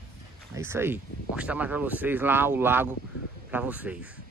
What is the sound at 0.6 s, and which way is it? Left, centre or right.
Speech, centre.